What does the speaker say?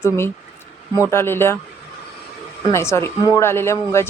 तुम्ही. मोठ आलेल्या नाही, सॉरी, मोड आलेल्या मुंगाची.